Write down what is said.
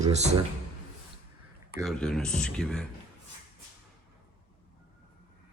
Burası gördüğünüz gibi.